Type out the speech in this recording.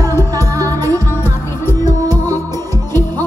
ำตาไหลอาบดินโลกคิดฮ